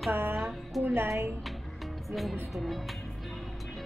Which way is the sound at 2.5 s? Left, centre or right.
Centre.